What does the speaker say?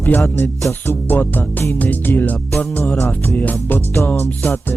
П'ятниця, субота і неділя, порнографія, бо то вам сати.